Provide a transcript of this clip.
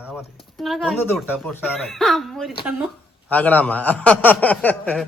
മതി. ഒന്ന് തൊട്ടാ അപ്പൊ ഉഷാറായി. അമ്മൂരി തന്നു. ആകണാമ്മ.